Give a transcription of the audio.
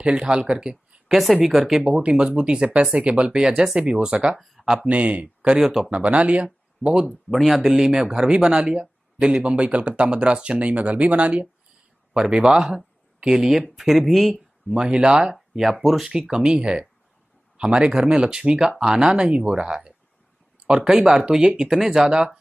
ठेल ठाल करके, कैसे भी करके, बहुत ही मजबूती से पैसे के बल पे या जैसे भी हो सका आपने करियर तो अपना बना लिया, बहुत बढ़िया दिल्ली में घर भी बना लिया, दिल्ली, बंबई, कलकत्ता, मद्रास, चेन्नई में घर भी बना लिया, पर विवाह के लिए फिर भी महिला या पुरुष की कमी है। हमारे घर में लक्ष्मी का आना नहीं हो रहा है। और कई बार तो ये इतने ज्यादा